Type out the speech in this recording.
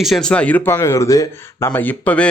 தான் இருப்பாங்கங்கிறது நம்ம இப்போவே.